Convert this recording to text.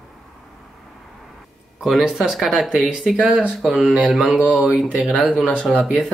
Con estas características, con el mango integral de una sola pieza,